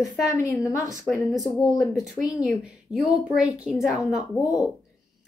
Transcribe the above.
The feminine and the masculine, and there's a wall in between you. You're breaking down that wall.